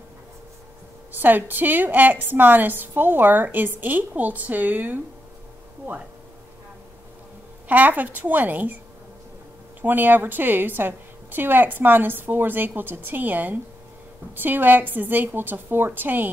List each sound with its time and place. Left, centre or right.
1.1 s a woman's voice: right
7.6 s a woman's voice: right
9.8 s a woman's voice: right